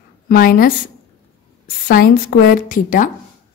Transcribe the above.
Minus sine square theta.